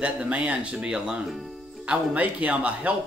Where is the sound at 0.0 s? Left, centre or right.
Right.